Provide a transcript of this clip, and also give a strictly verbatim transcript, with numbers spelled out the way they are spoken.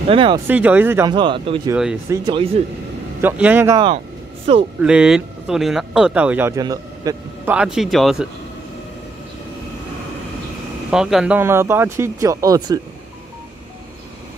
哎，没有 C 九一四讲错了，对不起对不起，C 九一四，从沿线开往树林，树林的二代尾小圈的跟八七九二次，好感动了，八七九二次。